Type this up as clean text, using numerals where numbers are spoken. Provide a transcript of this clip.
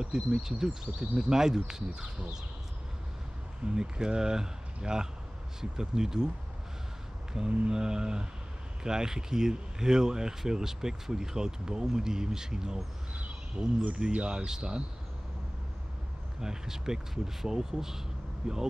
Wat dit met je doet, wat dit met mij doet in dit geval. En ik, ja, als ik dat nu doe, dan krijg ik hier heel erg veel respect voor die grote bomen die hier misschien al honderden jaren staan. Ik krijg respect voor de vogels die